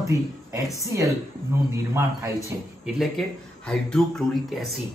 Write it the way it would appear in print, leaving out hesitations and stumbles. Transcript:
HCl નું નિર્માણ થાય છે, એટલે કે હાઇડ્રોક્લોરિક એસિડ.